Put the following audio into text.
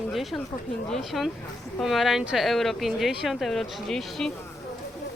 50 po 50, pomarańcze euro 50, euro 30.